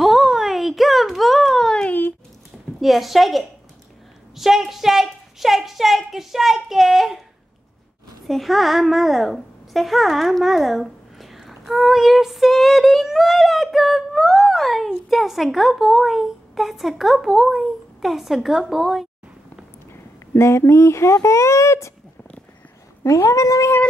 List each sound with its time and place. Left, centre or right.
0.0 s a sound: centre
1.9 s a sound: left
2.8 s a woman's voice: centre
8.3 s a woman's voice: centre
19.9 s speech: left
23.0 s speech: left